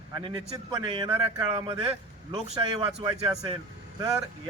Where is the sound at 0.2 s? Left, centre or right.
Right.